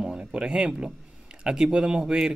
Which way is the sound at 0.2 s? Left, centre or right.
Centre.